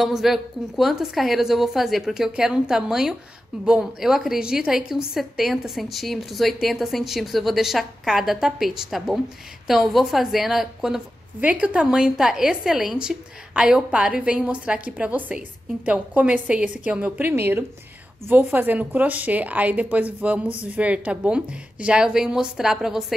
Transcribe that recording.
Vamos ver com quantas carreiras eu vou fazer, porque eu quero um tamanho bom. Eu acredito aí que uns 70 centímetros, 80 centímetros eu vou deixar cada tapete, tá bom? Então, eu vou fazendo, quando ver que o tamanho tá excelente, aí eu paro e venho mostrar aqui pra vocês. Então, comecei, esse aqui é o meu primeiro. Vou fazendo crochê, aí depois vamos ver, tá bom? Já eu venho mostrar pra vocês.